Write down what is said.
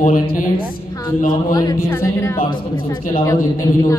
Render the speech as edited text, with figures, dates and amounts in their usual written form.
Volunteers, जो lawn volunteers हैं, participants, उसके अलावा जितने भी लोग।